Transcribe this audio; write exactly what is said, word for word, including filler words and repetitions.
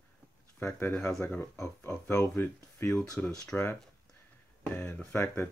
The fact that it has like a, a, a velvet feel to the strap, and the fact that